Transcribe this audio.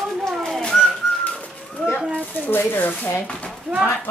Yep. Later, okay? Bye.